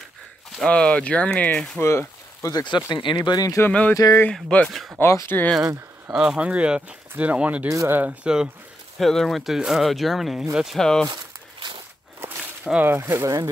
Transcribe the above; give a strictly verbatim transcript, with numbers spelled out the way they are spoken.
Uh, Germany was, was accepting anybody into the military, but Austria and uh, Hungary didn't want to do that, so Hitler went to uh, Germany. That's how uh, Hitler ended.